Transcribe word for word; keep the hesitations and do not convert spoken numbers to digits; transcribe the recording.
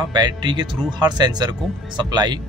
Battery के through हर sensor को supply.